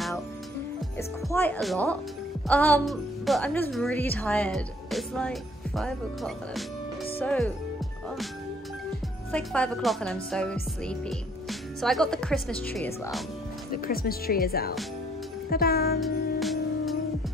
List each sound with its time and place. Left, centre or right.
0.9 s speech: centre
9.3 s speech: centre
13.7 s speech: left
15.5 s music: left
16.0 s music: centre